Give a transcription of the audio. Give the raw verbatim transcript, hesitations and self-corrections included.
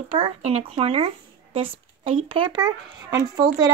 Paper in a corner, this white paper, and fold it.